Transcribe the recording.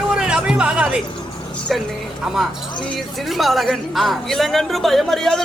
ஒரு அபயம் ஆகாது. கண்ணே. ஆமா. நீ சிறும அழகன், இளங்கன்று பயமறியாத.